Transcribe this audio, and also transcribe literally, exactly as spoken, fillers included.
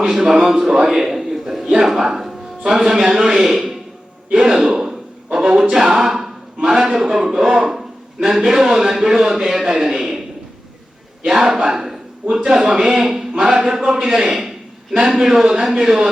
ರಾಮಕೃಷ್ಣ ಪರಮಹಂಸರು ಹಾಗೆ ಇರ್ತಾರೆ. ಏನಪ್ಪಾ ಅಂತ, ಸ್ವಾಮಿ ಸ್ವಾಮಿ ಅಲ್ಲಿ ನೋಡಿ, ಏನದು, ಒಬ್ಬ ಹುಚ್ಚ ಮರ ತೆಬ್ಕೊಂಡ್ಬಿಟ್ಟು ನನ್ ಬಿಡು ನನ್ ಬಿಡು ಅಂತ ಹೇಳ್ತಾ ಇದ್ದಾನೆ. ಯಾರಪ್ಪ ಅಂದ್ರೆ ಹುಚ್ಚ ಸ್ವಾಮಿ ಮರ ತೆಬ್ಕೊಂಡ್ಬಿಟ್ಟಿದ್ದಾನೆ, ನನ್ ಬಿಡು ನನ್ ಬಿಡು.